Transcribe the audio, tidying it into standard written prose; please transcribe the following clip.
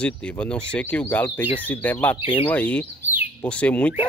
Positivo, a não ser que o galo esteja se debatendo aí por ser muita.